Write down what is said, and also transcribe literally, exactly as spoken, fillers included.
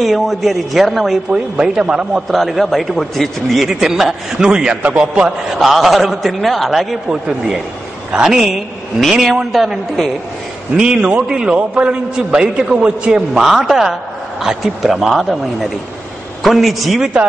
ఏమవుద్ది, అది జీర్ణం అయిపోయి బయట మలమూత్రాలుగా బయటకు వచ్చేస్తుంది. ఏది తిన్నా, నువ్వు ఎంత గొప్ప ఆహారం తిన్నా అలాగే పోతుంది అని. కానీ నేనేమంటానంటే, నీ నోటి లోపల నుంచి బయటకు వచ్చే మాట అతి ప్రమాదమైనది. కొన్ని జీవితాలు.